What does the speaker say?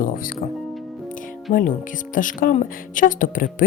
Малюнки з пташками часто приписують.